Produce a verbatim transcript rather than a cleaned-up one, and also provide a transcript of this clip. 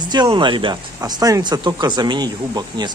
Сделано, ребят. Останется только заменить губок несколько.